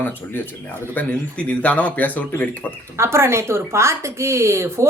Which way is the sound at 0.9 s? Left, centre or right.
Left.